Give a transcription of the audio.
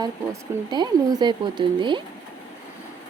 పోసుకుంటే లూజ్ అయిపోతుంది.